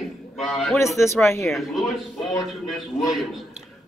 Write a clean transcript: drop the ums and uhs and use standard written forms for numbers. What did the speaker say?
What is this right here? Ms. Lewis or to Ms. Williams.